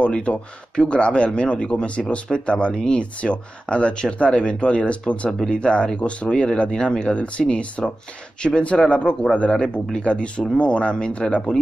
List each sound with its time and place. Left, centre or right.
0.0 s speech: left
3.0 s speech: left